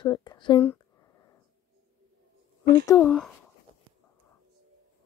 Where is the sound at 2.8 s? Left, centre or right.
Centre.